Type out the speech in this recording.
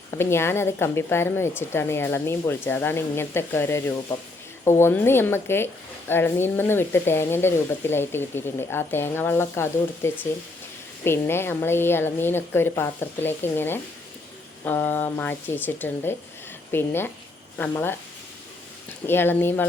അപ്പം ഞാനത് കമ്പിപ്പാരമ വെച്ചിട്ടാണ് ഇളനീൻ പൊളിച്ചത്. അതാണ് ഇങ്ങനത്തെ ഒക്കെ ഓരോ രൂപം. ഒന്ന് നമുക്ക് ഇളനീന്മെന്ന് വിട്ട് തേങ്ങന്റെ രൂപത്തിലായിട്ട് കിട്ടിയിട്ടുണ്ട്. ആ തേങ്ങ വെള്ളമൊക്കെ അതും എടുത്ത് വെച്ച് പിന്നെ നമ്മൾ ഈ ഇളനീനൊക്കെ ഒരു പാത്രത്തിലേക്ക് ഇങ്ങനെ മാറ്റി വെച്ചിട്ടുണ്ട്. പിന്നെ നമ്മളെ ഇളനീൻ വെള്ളം.